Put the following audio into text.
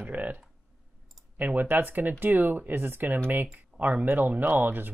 And what that's going to do is it's going to make our middle null just